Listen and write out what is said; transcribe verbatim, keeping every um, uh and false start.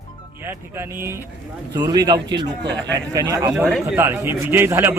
या ठिकाणी जोर्वे गावचे लोक या ठिकाणी अमोल खताळ हे विजयी झाल्याबद्दल.